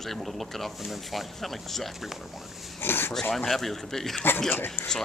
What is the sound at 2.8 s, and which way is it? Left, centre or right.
Speech, left.